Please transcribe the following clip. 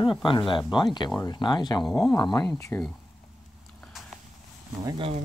You're up under that blanket where it's nice and warm, ain't you? Let go.